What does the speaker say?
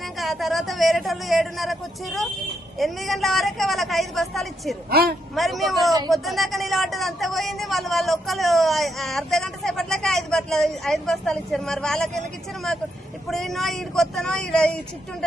ఆ తర్వాత వేరేటోళ్ళు 7:30కు వచ్చిర్రు. 8 గంటల వరకే వాళ్ళకి 5 బస్తాలు ఇచ్చిర్రు. మరి మేము పొద్దున్న దాకా నిలబడ్డది అంతా పోయింది. వాళ్ళు ఒక్కరు అర్ధ గంట సేపట్లకే 5 బస్తాలు ఇచ్చారు. మరి వాళ్ళకి ఎందుకు ఇచ్చారు? మాకు ఇప్పుడు ఈడికి వస్తానో ఈ చిట్టు.